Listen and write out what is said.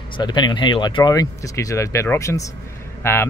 So depending on how you like driving, just gives you those better options.